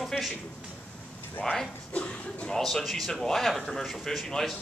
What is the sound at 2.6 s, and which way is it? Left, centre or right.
A man's voice, centre.